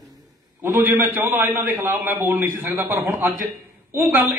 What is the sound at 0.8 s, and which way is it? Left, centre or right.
Speech, right.